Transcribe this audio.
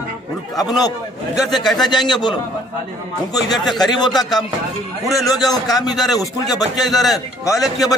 अब लोग इधर से कैसा जाएंगे बोलो? उनको इधर से करीब होता काम, पूरे लोग काम इधर है, स्कूल के बच्चे इधर है, कॉलेज के बच्चे।